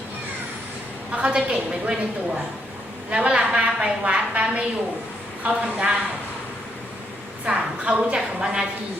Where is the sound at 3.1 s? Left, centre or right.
Right.